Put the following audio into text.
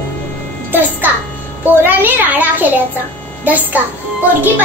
धसका, पोराने राडा केल्याचा. धसका, पोरगी.